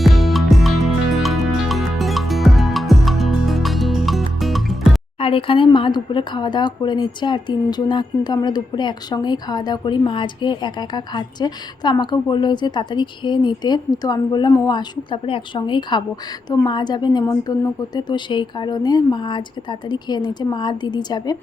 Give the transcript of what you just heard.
আর এখানে মা দুপুরে খাওয়া দাওয়া করে নিচ্ছে, আর তিনজনা কিন্তু আমরা দুপুরে একসঙ্গেই খাওয়া দাওয়া করি। মা আজকে একা একা খাচ্ছে, তো আমাকেও বললো যে তাড়াতাড়ি খেয়ে নিতে, তো আমি বললাম ও আসুক তারপরে একসঙ্গেই খাবো। তো মা যাবে নেমন্তন্ন করতে, তো সেই কারণে মা আজকে তাড়াতাড়ি খেয়ে নিচ্ছে, মা আর দিদি যাবে।